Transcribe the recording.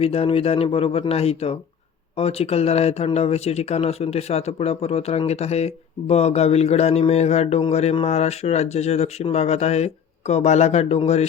विधाने बरोबर नाहीत. अ. चिखलदरा हे थंड हवेचे ठिकाण असून ते सातपुडा पर्वतरांगेत आहे. ब. गाविलगड आणि मेळघाट डोंगर हे महाराष्ट्र राज्याच्या दक्षिण भागात आहे. क. बालाघाट डोंगर हे.